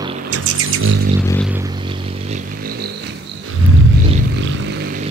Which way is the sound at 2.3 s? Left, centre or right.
Right.